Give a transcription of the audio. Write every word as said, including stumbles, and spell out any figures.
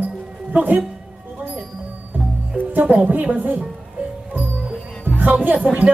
ลูกทิพย์ กูก็เห็น เจ้าบอกพี่มาสิ คำที่อัศวิน